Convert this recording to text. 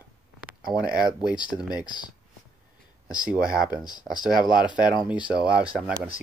I want to add weights to the mix and see what happens. I still have a lot of fat on me, so obviously I'm not going to see